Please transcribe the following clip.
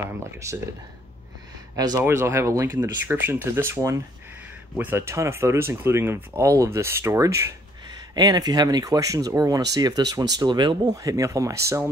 Like I said. As always, I'll have a link in the description to this one with a ton of photos, including of all of this storage. And if you have any questions or want to see if this one's still available, hit me up on my cell.